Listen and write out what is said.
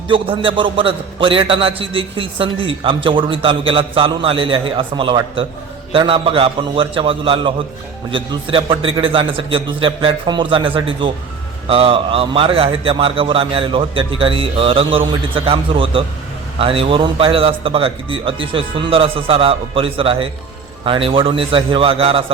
उद्योगधंद्याबरोबरच पर्यटनाची देखील संधी आमच्या वडवणी तालुक्याला चालून आलेली आहे असं मला वाटतं. कारण बघा, आपण वरच्या बाजूला आलो आहोत, म्हणजे दुसऱ्या पटरीकडे जाण्यासाठी किंवा दुसऱ्या प्लॅटफॉर्मवर जाण्यासाठी जो मार्ग आहे त्या मार्गावर आम्ही आलेलो आहोत. त्या ठिकाणी रंगरंगोटीचं काम सुरू होतं आणि वरून पाहिलं असतं बघा किती अतिशय सुंदर असा सारा परिसर आहे आणि वडवणीचा हिरवागार असा.